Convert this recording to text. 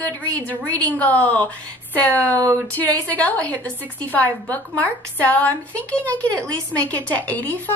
Goodreads reading goal. So 2 days ago I hit the 65 book mark, so I'm thinking I could at least make it to 85.